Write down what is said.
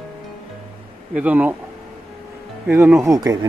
江戸の風景で。